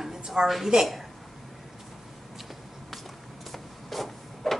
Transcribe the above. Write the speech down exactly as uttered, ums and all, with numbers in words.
It's already there.